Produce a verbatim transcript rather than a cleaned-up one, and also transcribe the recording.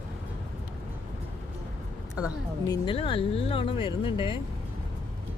അതാ മിന്നൽ നല്ലോണം വരുന്നുണ്ടേ.